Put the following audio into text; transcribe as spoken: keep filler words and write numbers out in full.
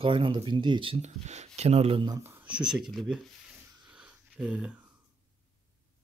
Aynı anda bindiği için kenarlarından şu şekilde bir e,